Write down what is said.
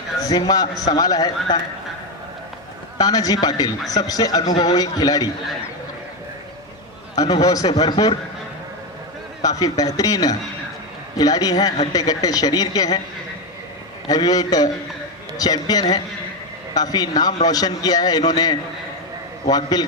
जिम्मा संभाला है तानाजी पाटिल, सबसे अनुभवी खिलाड़ी, अनुभव से भरपूर, काफी बेहतरीन खिलाड़ी हैं, हट्टे कट्टे शरीर के हैं, हैवीवेट चैंपियन हैं, काफी नाम रोशन किया है इन्होंने वाघबिल।